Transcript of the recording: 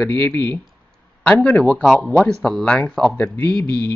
DAB, I'm going to work out what is the length of the DB.